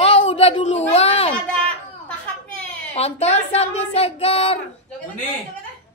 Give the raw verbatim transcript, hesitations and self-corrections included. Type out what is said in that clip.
Oh, udah duluan. Ada tahapnya. Pantesan dia segar. Ini.